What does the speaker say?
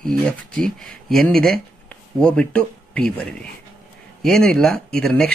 E F G N ಇದೆ, ಓ ಬಿಟ್ಟು P ಬರೀರಿ. ಏನೂ ಇಲ್ಲ, ಇದರ ನೆಕ್ಸ್ಟ್.